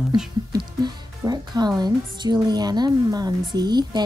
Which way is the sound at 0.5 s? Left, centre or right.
Centre.